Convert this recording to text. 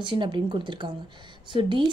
அப்படின்னு கொடுத்துருக்காங்க. So D.